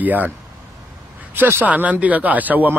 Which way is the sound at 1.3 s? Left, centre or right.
Right.